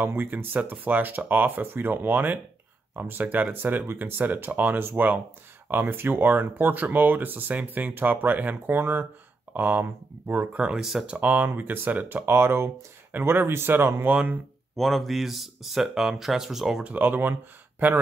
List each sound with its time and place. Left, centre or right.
0.0 s speech: right
10.8 s speech: centre
11.1 s speech: right
14.8 s speech: centre
16.8 s speech: centre